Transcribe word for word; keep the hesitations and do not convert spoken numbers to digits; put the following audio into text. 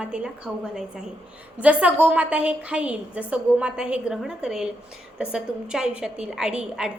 मातेला खाऊ घालायचं आहे. जसं गोमाता हे खाईल, जसं गोमाता हे ग्रहण करेल, तसं तुमच्या आयुष्यातील आडी अडचणी.